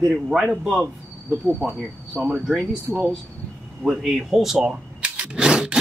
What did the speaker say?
Did it right above the pool pond here. So I'm gonna drain these two holes with a hole saw.